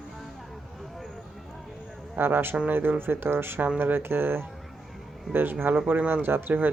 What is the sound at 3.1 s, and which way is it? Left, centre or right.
Speech, right.